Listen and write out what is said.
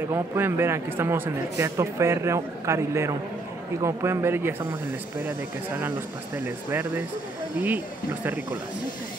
Como pueden ver, aquí estamos en el Teatro Ferrocarrilero. Y como pueden ver, ya estamos en la espera de que salgan los pasteles verdes y los terrícolas.